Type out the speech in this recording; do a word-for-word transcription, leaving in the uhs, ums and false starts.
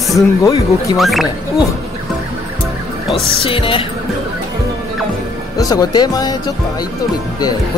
すんごい動きますね。うお、惜しいね。そしたらこれ手前ちょっと空いとるって。